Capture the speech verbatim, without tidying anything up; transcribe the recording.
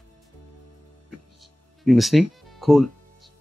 You listening? Cool.